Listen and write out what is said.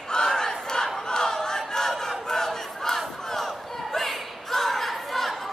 Are unstoppable! Another world is possible! We are unstoppable!